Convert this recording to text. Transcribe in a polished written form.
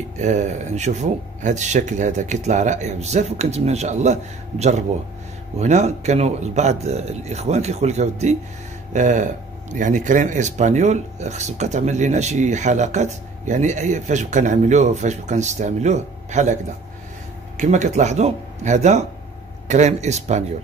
نشوفوا هذا الشكل هذا كيطلع رائع بزاف، وكنتمنى ان شاء الله تجربوه. وهنا كانوا البعض الاخوان كيقول لك اودي يعني crème espagnole خص تبقى تعمل لنا شي حلقات، يعني فاش بقى نعملوه فاش بقى نستعملوه بحال هكذا. كما كتلاحظوا هذا crème espagnole.